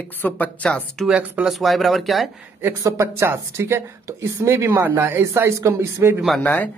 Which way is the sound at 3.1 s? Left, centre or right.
Right.